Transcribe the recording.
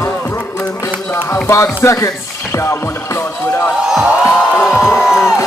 5 seconds. Y'all wanna floss with us?